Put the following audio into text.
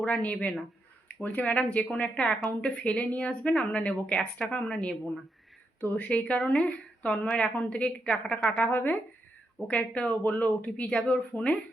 ওরা নেবে না। বলছে ম্যাডাম যে কোনো একটা অ্যাকাউন্টে ফেলে নিয়ে আসবেন, আমরা নেবো, ক্যাশ টাকা আমরা নেবো না। তো সেই কারণে তন্ময়ের অ্যাকাউন্ট থেকে টাকাটা কাটা হবে। ওকে একটা বললো ওটিপি যাবে ওর ফোনে।